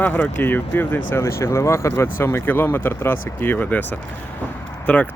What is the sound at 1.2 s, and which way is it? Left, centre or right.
Speech, left.